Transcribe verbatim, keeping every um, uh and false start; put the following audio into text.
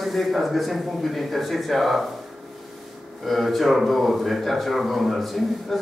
Ca să găsim punctul de intersecție a celor două drepte, a celor două înălțimi.